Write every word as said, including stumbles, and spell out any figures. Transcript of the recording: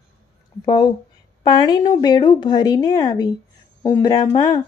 વહુ પાણીનું બેડું ભરીને આવી. ઉમરામાં.